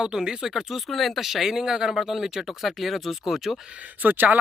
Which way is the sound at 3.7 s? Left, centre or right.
Right.